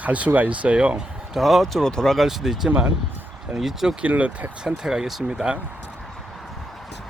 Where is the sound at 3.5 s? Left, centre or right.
Centre.